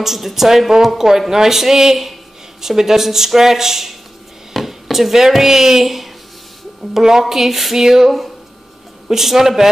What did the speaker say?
Onto the table quite nicely so it doesn't scratch. It's a very blocky feel, which is not a bad.